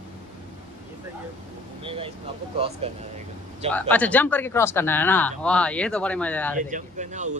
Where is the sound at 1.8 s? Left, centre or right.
Centre.